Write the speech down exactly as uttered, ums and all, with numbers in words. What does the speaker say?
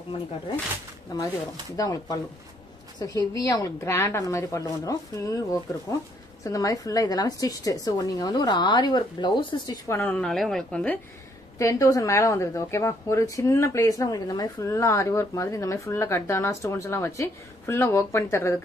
Open பண்ணி காட்டுறேன். இந்த மாதிரி வரும். இதுதான் உங்களுக்கு பல்லு. ஸோ ஹெவியாக உங்களுக்கு கிராண்ட் அந்த மாதிரி பல்லு வந்துடும். ஃபுல் ஒர்க் இருக்கும். ஸோ இந்த மாதிரி ஃபுல்லாக இதெல்லாமே ஸ்டிச்டு. ஸோ நீங்கள் வந்து ஒரு ஆரி work blouse stitch பண்ணணும்னாலே உங்களுக்கு வந்து டென் தௌசண்ட் மேலே வந்துருது, ஓகேவா? ஒரு சின்ன பிளேஸ்ல உங்களுக்கு இந்த மாதிரி ஃபுல்லாக ஆரி ஒர்க் மாதிரி இந்த மாதிரி ஃபுல்லாக கட்தானா ஸ்டோன்ஸ் எல்லாம் வச்சு ஃபுல்லாக ஒர்க் பண்ணி தர்றதுக்கு.